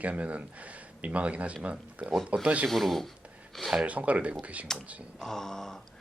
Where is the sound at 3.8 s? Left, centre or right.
Right.